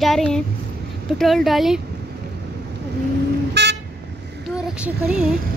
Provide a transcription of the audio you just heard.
जा रहे हैं पेट्रोल डालें। अभी दो रिक्शे खड़े हैं।